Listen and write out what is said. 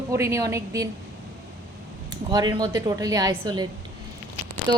পরিনি অনেক দিন, ঘরের মধ্যে টোটালি আইসোলেট। তো।